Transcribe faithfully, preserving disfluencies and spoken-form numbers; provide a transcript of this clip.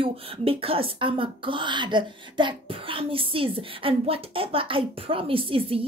Because I'm a God that promises, and whatever I promise is